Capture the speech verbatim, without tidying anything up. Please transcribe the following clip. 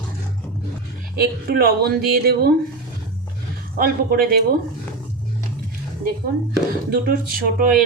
একটু লবণ দিয়ে দেব, অল্প করে দেব। দেখুন, দুটো ছোটো।